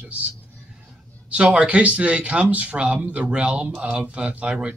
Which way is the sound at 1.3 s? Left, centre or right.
Right.